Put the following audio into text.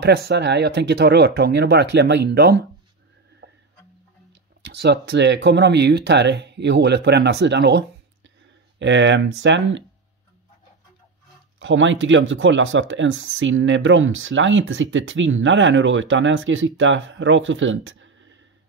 Pressar här. Jag tänker ta rörtången och bara klämma in dem. Så att kommer de ju ut här i hålet på denna sidan då. Sen har man inte glömt att kolla så att sin bromsslang inte sitter tvinnad här nu då, utan den ska ju sitta rakt och fint.